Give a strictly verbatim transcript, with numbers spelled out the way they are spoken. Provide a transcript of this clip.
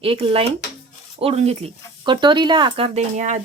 एक लाईन ओढून घेतली. कटोरीला आकार देण्याआधी.